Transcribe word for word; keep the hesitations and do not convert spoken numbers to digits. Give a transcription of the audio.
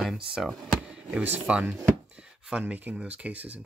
So it was fun, fun making those cases and